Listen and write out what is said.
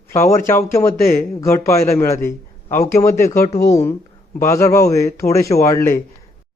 फ्लावरच्या आवकेमध्ये घट पाहायला मिळाली. आवकेमध्ये घट होऊन बाजारभाव हे थोडेसे वाढले.